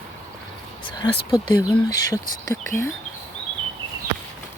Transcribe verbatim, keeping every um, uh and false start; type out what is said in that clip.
Зараз подивимось, що це таке.